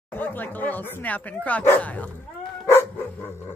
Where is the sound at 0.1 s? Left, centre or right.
Left.